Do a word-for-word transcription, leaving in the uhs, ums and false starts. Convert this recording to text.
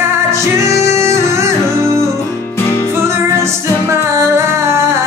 Got you for the rest of my life.